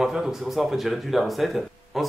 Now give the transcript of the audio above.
À faire, donc c'est pour ça en fait j'ai réduit la recette.